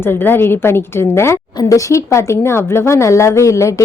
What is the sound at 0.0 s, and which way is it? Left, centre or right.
A woman's voice, left.